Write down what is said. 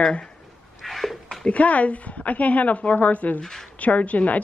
Because I can't handle four horses charging.